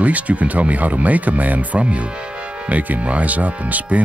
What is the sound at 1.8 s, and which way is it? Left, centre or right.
Speech, right.